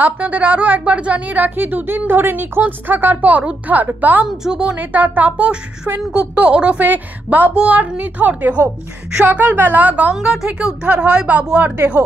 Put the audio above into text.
আপনাদের আরো একবার জানিয়ে রাখি, দুদিন ধরে নিখোঁজ থাকার পর উদ্ধার বাম যুব নেতা তাপস সেনগুপ্ত ওরফে বাবুয়ার নিথর দেহ। সকালবেলা গঙ্গা থেকে উদ্ধার হয় বাবুয়ার দেহ।